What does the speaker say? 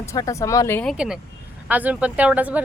छोटासा मॉल आहे, की नाही? अजून पण तेवढाच भर.